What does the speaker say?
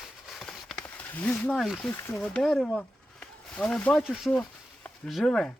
Не знаю, що з цього дерева, але бачу, що живе.